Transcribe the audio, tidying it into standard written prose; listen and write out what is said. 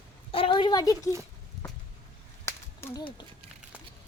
ഒരു വടി എടുക്കി. വടി കിട്ടും.